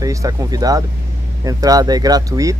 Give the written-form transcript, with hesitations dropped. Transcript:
Aí está convidado. Entrada é gratuita.